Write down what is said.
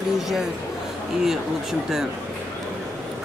Приезжают. И, в общем-то,